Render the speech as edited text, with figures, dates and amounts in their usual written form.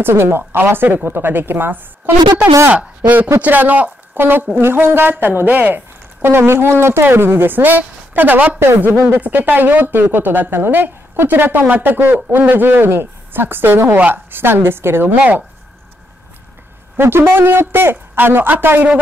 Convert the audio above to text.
ツにも合わせることができます。この方は、こちらのこの見本があったので、この見本の通りにですね、ただワッペンを自分で付けたいよっていうことだったので、こちらと全く同じように作成の方はしたんですけれども、ご希望によって赤色が